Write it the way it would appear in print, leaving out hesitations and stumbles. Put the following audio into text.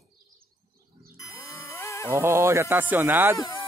Ó, já tá acionado.